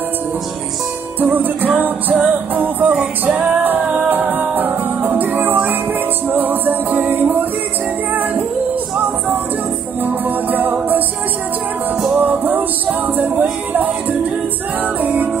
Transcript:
哭着哭着无法往前。给我一瓶酒，再给我一支烟，说走就走，我要的是时间，我不想在未来的日子里。